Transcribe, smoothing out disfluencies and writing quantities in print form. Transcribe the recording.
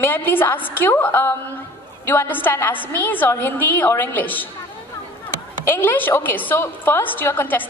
May I please ask you, do you understand Assamese or Hindi or English? English? Okay, so first you are contestant.